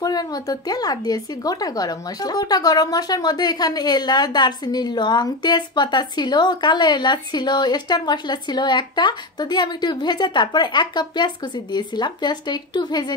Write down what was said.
পরিমাণ মতো তেল আর দিয়েছি গোটা গরম মশলা। গোটা গরম মশলার মধ্যে এখানে এলাচ, দারচিনি, লং, তেজপাতা ছিল, কালো এলাচ ছিল, স্টার মশলা ছিল একটা। তো দিয়ে আমি একটু ভেজে তারপরে 1 কাপ পেঁয়াজ কুচি দিয়েছিলাম। পেঁয়াজটা একটু ভেজে।